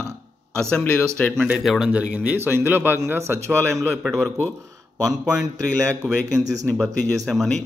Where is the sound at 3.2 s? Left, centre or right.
Right.